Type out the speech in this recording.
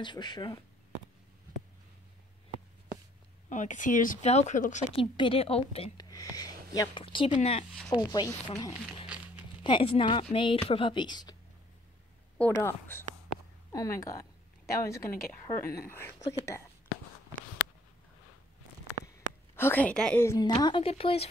That's for sure. Oh, I can see there's Velcro. Looks like he bit it open. Yep, we're keeping that away from him. That is not made for puppies. Or dogs. Oh my god. That one's gonna get hurt in there. Look at that. Okay, that is not a good place.